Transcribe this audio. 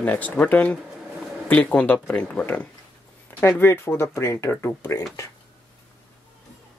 Next button, click on the print button and wait for the printer to print.